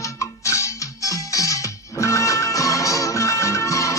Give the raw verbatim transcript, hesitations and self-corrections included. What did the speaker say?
(no speech)